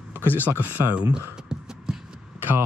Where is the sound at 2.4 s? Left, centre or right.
Right.